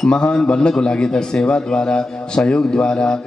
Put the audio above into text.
महान बन्नको लागि त सेवाद्वारा, सहयोगद्वारा।